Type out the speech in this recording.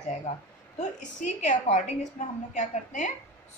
जाएगा। तो इसी के अकॉर्डिंग इसमें हम लोग क्या करते हैं?